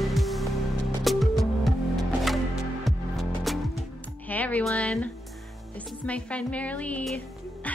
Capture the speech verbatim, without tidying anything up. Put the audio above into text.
Hey everyone, this is my friend Marilee.